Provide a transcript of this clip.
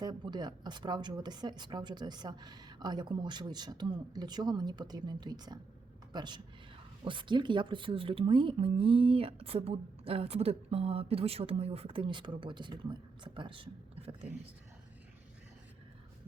Буде справджуватися і справджуватися якомога швидше. Тому для чого мені потрібна інтуїція? Перше, оскільки я працюю з людьми, мені це буде підвищувати мою ефективність по роботі з людьми. Це перше, ефективність.